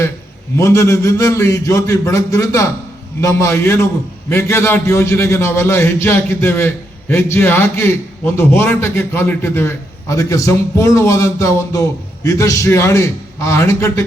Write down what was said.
ಮುಂದಿನ ದಿನದಲ್ಲಿ ಈ ಜ್ಯೋತಿ ಬೆಳಗ್ದ್ರಿಂದ ನಮ್ಮ ಏನು ಮೇಕೆದಾಟು ಯೋಜನೆಗೆ ನಾವೆಲ್ಲ ಹೆಜ್ಜೆ ಹಾಕಿದ್ದೇವೆ, ಹೆಜ್ಜೆ ಹಾಕಿ ಒಂದು ಹೋರಾಟಕ್ಕೆ ಕಾಲಿಟ್ಟಿದ್ದೇವೆ. ಅದಕ್ಕೆ ಸಂಪೂರ್ಣವಾದಂತಹ ಒಂದು ಹಿತಶ್ರೀ ಆಡಿ ಆ ಅಣೆಕಟ್ಟೆ.